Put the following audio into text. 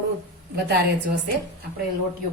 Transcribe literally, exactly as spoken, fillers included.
વધારે જોશે. આપણે લોટિયું.